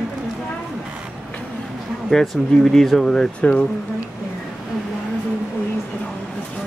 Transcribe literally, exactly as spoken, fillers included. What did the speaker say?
We got some D V Ds over there too.